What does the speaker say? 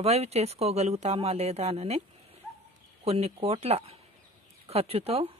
Survive చేసుకోగలుగుతామా లేదా అని కొన్ని కోట్ల ఖర్చుతో.